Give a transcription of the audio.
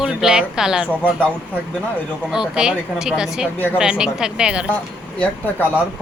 Black colour. সবার doubt থাকবে না, এরকম একটা কালার। এখানে ব্র্যান্ডিং থাকবে 1100 ব্র্যান্ডিং থাকবে 1100। একটা কালার।